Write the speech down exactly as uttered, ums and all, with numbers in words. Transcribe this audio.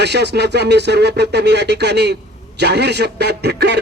प्रशासनाचा मी सर्वप्रथम या ठिकाणी जाहीर शब्दात धिक्कार.